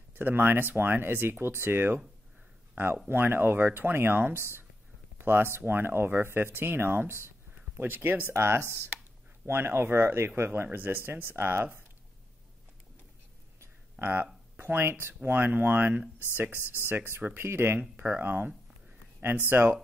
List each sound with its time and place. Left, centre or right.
0.1 s speech: right
8.3 s speech: right
13.9 s speech: right
18.0 s speech: right
19.5 s speech: right